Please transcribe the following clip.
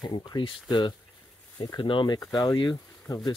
Increase the economic value of this.